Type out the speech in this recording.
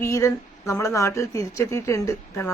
വീരൻ നമ്മളെ നാട്ടിൽ തിരിച്ചെത്തിയിട്ടുണ്ട്.